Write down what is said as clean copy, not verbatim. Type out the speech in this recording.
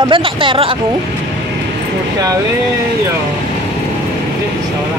Ben tak terok aku. Modale yo. Iso lah.